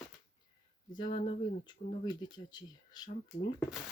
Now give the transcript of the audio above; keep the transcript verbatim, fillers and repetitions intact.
Взяла новиночку, новий дитячий шампунь.